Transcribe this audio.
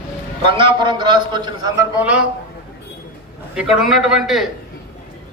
రంగాపురం క్రాస్కి వచ్చిన సందర్భంలో ఇక్కడ ఉన్నటువంటి